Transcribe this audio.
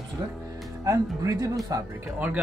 खूबसूरत and breathable fabric है। और।